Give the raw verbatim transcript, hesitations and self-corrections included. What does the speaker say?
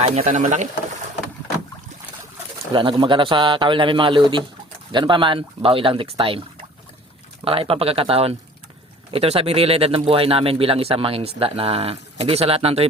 Kanya tayo na malaki. Wala na gumagalaw sa kawil namin, mga lodi. Ganun pa man, bawi lang next time. Marami pang pagkakataon. Ito sabing realidad ng buhay namin bilang isang mangingisda na hindi sa lahat ng tuwing.